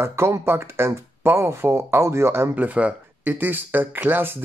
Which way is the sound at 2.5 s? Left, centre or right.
Right.